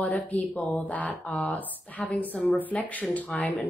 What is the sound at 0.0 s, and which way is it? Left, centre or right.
Speech, left.